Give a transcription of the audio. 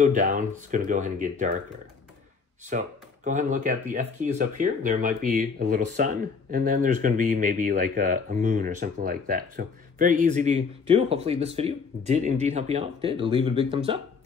Go down, it's going to go ahead and get darker. So go ahead and look at the F keys up here. There might be a little sun, and then there's going to be maybe like a moon or something like that. So very easy to do. Hopefully this video did indeed help you out. Did leave a big thumbs up.